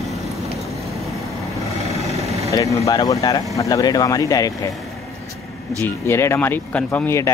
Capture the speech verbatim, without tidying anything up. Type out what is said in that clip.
Red में बारह volt आ रहा है, मतलब रेड हमारी डायरेक्ट है जी। ये रेड हमारी कंफर्म ये।